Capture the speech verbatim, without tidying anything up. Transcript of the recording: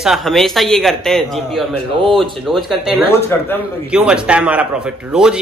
हमेशा ये करते हैं जेपी और मैं रोज रोज करते हैं ना, रोज करते हैं हम लोग। क्यों बचता है हमारा प्रॉफिट रोज।